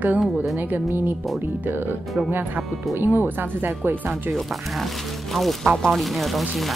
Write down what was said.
跟我的那个 mini 玻璃的容量差不多，因为我上次在柜上就有把我包包里面的东西拿。